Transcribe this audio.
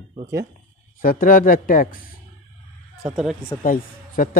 Okay. 17 तक tax. 17 की 27? 27।